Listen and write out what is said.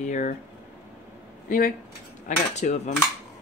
Or anyway, I got two of them.